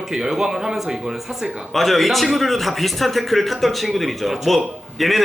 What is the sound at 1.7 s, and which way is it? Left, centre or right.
A man's voice, centre.